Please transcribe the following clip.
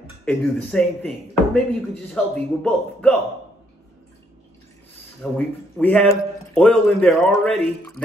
and do the same thing. Or maybe you could just help me with both. Go. So we have oil in there already.